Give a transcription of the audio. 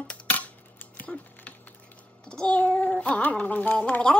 And we're going to bring the middle together.